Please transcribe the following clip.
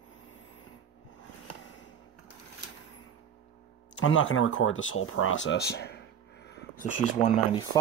I'm not going to record this whole process. So she's 195.